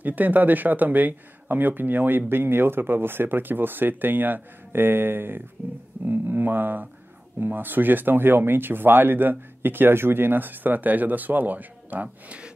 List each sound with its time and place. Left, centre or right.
0.0 s speech: right